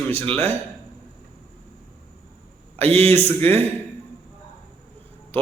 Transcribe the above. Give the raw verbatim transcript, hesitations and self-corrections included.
கமிஷனில் ஐஏஎஸ்க்கு.